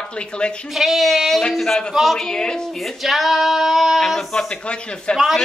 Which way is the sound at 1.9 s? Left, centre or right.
Centre.